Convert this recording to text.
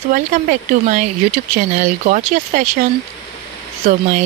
Welcome back to my YouTube channel Gorgeous Fashion. So my